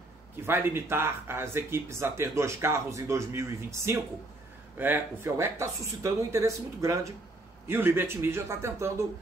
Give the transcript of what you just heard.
Que vai limitar as equipes a ter dois carros em 2025, o FIA WEC está suscitando um interesse muito grande e o Liberty Media está tentando